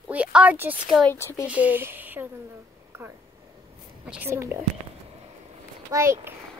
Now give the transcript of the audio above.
We are just going to be doing. Show them the car. Like, show them. Like.